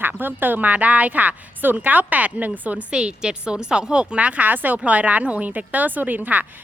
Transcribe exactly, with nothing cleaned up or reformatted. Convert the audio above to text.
ถามเพิ่มเติมมาได้ค่ะ ศูนย์ เก้า แปด หนึ่ง ศูนย์ สี่ เจ็ด ศูนย์ สอง หก นะคะ เซลลพลอยร้านหงเฮงแทรกเตอร์สุรินทร์ค่ะ